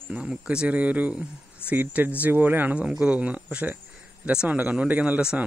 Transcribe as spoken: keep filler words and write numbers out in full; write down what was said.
നമുക്ക് ചെറിയൊരു seat edge പോലെയാണ് നമുക്ക് തോന്നുന്നത്. പക്ഷേ രസമുണ്ട്, കണ്ടുകൊണ്ടിരിക്കാൻ നല്ല രസമാണ്.